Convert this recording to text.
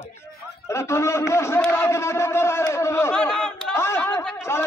अरे तुम लोग टेस्ट दे रहा है कि नाटक कर रहे तुम लोग?